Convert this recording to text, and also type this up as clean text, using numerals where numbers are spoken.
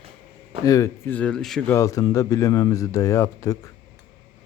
Evet, güzel ışık altında bilememizi de yaptık.